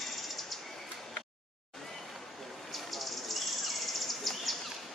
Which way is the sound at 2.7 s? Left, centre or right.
Centre.